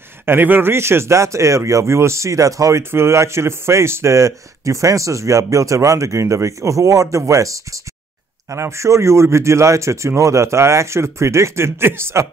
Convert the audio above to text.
And if it reaches that area, we will see that how it will actually face the defenses we have built around the Grindavik toward the west. And I'm sure you will be delighted to know that I actually predicted this.